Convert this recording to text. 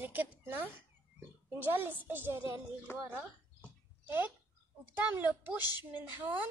ركبتنا، بنجلس اجر اللي ورا هيك، وبتعملوا push من هون.